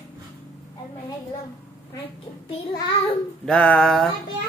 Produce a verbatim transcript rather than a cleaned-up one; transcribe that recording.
Main film. Main film. Dah.